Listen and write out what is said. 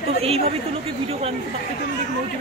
তো এইভাবেই তো লোকে ভিডিও করে, আমি তো বাকি।